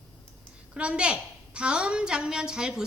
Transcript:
그런데 다음 장면 잘 보세요.